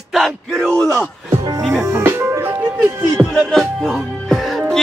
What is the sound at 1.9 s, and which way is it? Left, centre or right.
Music, right.